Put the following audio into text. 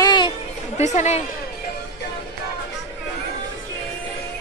Ito sana.